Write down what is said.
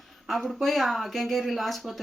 అప్పుడు పోయి ఆ కెంగేరిలో ఆసుపత్రి.